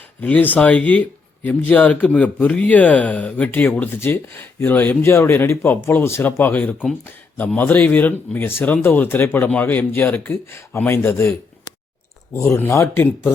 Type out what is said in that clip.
Release ஆகி எம்ஜிஆருக்கு மிகப்பெரிய வெற்றியை கொடுத்துச்சு. இதில் எம்ஜிஆருடைய நடிப்பு அவ்வளவு சிறப்பாக இருக்கும். இந்த மதுரை வீரன் மிக சிறந்த ஒரு திரைப்படமாக எம்ஜிஆருக்கு அமைந்தது. ஒரு நாட்டின்.